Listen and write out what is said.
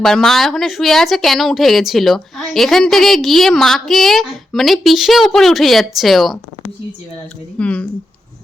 মা ওখানে শুয়ে আছে, কেন উঠে গেছিল? এখান থেকে গিয়ে মাকে মানে পিষে উপরে উঠে যাচ্ছে ও। খুশি হয়েছে এবার আসবে। হুম।